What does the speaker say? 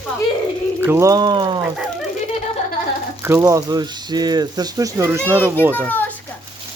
Клас! Клас вообще. Це ж точно ручна робота. Ложка.